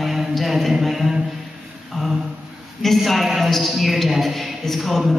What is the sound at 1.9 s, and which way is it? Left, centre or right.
A man's voice, centre.